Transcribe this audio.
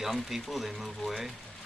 Young people, they move away.